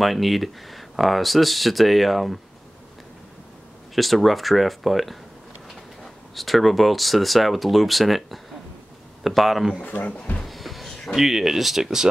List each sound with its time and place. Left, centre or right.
0.0 s speech: centre
3.9 s speech: centre
6.3 s speech: centre
9.8 s a man's voice: left
10.4 s a sound: centre
11.1 s speech: centre